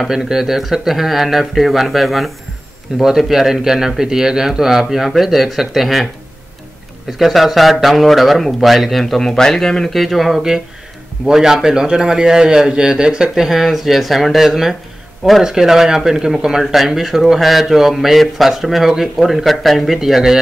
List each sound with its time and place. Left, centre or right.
0.1 s speech: centre
7.2 s speech: centre
9.8 s speech: centre
11.3 s speech: centre
13.3 s speech: centre
20.0 s speech: centre